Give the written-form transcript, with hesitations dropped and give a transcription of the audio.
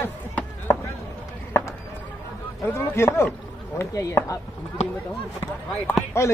अरे तुम लोग खेल रहे हो? और क्या ये आप उनकी टीम में तो हूँ।